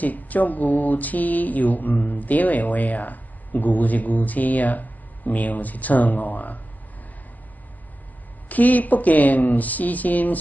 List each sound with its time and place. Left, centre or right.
0.0 s speech: left
8.5 s speech: left